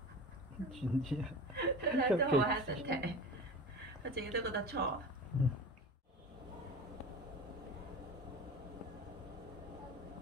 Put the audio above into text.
轉啲啊！佢都好 hesitate，佢自己都覺得錯。